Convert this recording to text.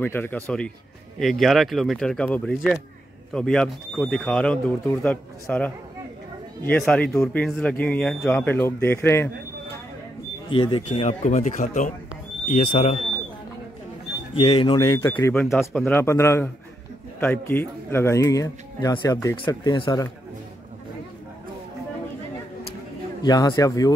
Metre का, sorry ये 11 kilometre का वो ब्रिज है। तो अभी आपको दिखा रहा हूँ दूर दूर तक सारा। ये सारी दूरबीन लगी हुई हैं जहाँ पे लोग देख रहे हैं। ये देखिए आपको मैं दिखाता हूँ ये सारा। ये इन्होंने तकरीबन 10-15 टाइप की लगाई हुई हैं, जहाँ से आप देख सकते हैं सारा। यहाँ से आप व्यू।